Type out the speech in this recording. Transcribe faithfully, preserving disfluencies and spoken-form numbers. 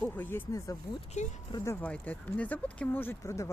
Кого є незабудки, продавайте. Незабудки можуть продавати.